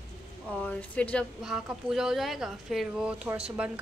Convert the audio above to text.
और फिर जब वहाँ का पूजा हो जाएगा फिर वो थोड़ा सा बंद।